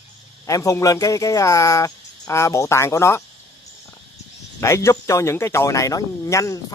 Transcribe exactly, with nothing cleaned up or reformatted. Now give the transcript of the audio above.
Em phun lên cái cái à, à, bộ tàn của nó để giúp cho những cái chồi này nó nhanh.